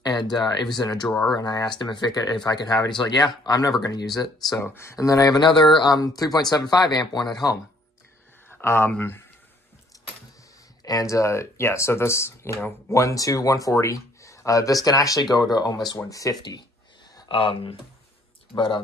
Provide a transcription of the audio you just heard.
And it was in a drawer, and I asked him if I could have it. He's like, yeah, I'm never going to use it. So, and then I have another 3.75 amp one at home. Yeah, so this, you know, 1 to 140. This can actually go to almost 150. But